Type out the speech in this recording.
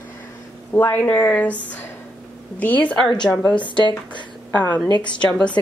Liners. These are Jumbo Stick, NYX Jumbo Stick.